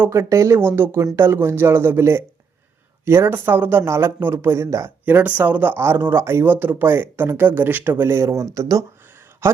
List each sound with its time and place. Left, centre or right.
0.1 s speech: right
5.0 s speech: right
9.4 s speech: right